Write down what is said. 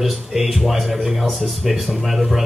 Just age-wise and everything else is maybe some of my other brothers.